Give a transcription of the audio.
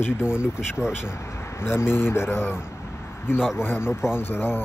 You're doing new construction, and that means that you're not gonna have no problems at all.